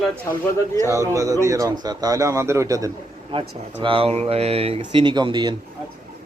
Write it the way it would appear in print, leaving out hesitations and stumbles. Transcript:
চাল ভাজা দিয়ে। চাউল ভাজা দিয়ে রং চা। তাহলে আমাদের ওইটা দেন। আচ্ছা আচ্ছা। রাউল চিনি কম দিয়েন। আচ্ছা।